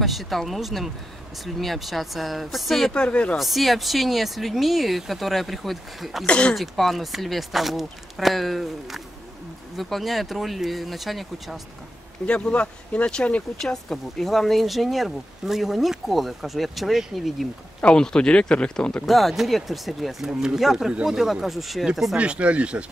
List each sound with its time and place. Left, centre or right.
0.0 s speech: centre
2.9 s speech: centre
3.3 s speech: centre
6.2 s speech: centre
6.5 s speech: centre
12.3 s speech: centre
13.6 s speech: centre
17.7 s speech: centre
19.0 s speech: centre
22.1 s speech: centre